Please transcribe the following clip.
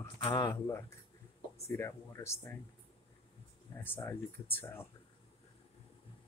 Ah, look. See that water stain? That's how you could tell.